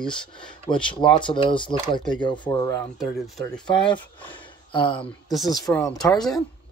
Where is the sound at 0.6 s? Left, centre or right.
Centre.